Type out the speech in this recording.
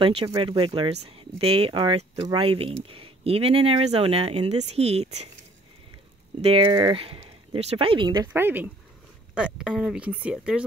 Bunch of red wigglers. They are thriving. Even in Arizona, in this heat, they're surviving. They're thriving. Look, I don't know if you can see it. There's